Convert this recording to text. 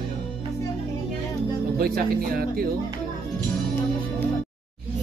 Ang bait sa akin ni ate, oh.